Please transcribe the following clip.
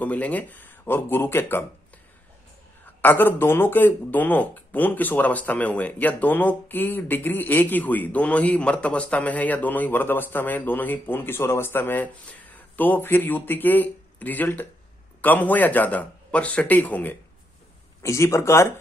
को मिलेंगे और गुरु के कम। अगर दोनों के दोनों पूर्ण किशोर अवस्था में हुए या दोनों की डिग्री एक ही हुई, दोनों ही मर्त अवस्था में है या दोनों ही वृद्ध अवस्था में है, दोनों ही पूर्ण किशोर अवस्था में है, तो फिर युति के रिजल्ट कम हो या ज्यादा पर सटीक होंगे। इसी प्रकार।